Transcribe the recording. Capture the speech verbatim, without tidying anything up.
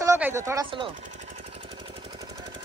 Slow कह दो, थोड़ा स्लो।